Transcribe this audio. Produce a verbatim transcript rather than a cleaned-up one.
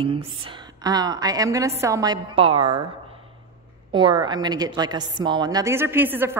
Uh, I am gonna sell my bar, or I'm gonna get like a small one. Now these are pieces of